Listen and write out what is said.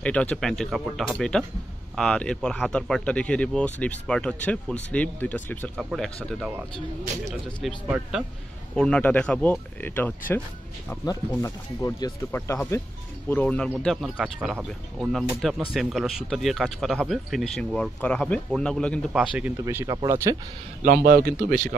এটা হচ্ছে প্যান্টের কাপড়টা হবে এটা। আর এরপর হাতার পার্টটা দেখিয়ে দিব। স্লিভস পার্ট হচ্ছে ফুল স্লিভ, দুইটা স্লিভসের কাপড় একসাথে দেওয়া আছে। এটা হচ্ছে স্লিভস পার্টটা। ওড়নাটা দেখাবো। এটা হচ্ছে আপনার ওড়নাটা, গর্জিয়াস দুপাট্টা হবে। পুরো ওড়নার মধ্যে আপনার কাজ করা হবে। ওড়নার মধ্যে আপনার সেম কালার সুতা দিয়ে কাজ করা হবে, ফিনিশিং ওয়ার্ক করা হবে। ওড়নাগুলো কিন্তু পাশে কিন্তু বেশি কাপড় আছে, লম্বায়ও কিন্তু বেশি।